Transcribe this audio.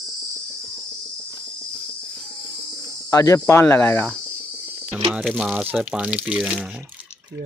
अजय पान लगाएगा। हमारे महाशय पानी पी रहे हैं।